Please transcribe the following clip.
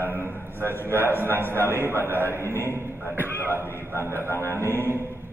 Dan saya juga senang sekali pada hari ini tadi telah ditandatangani.